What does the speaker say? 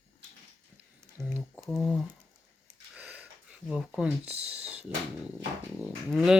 Nuko abakunzi.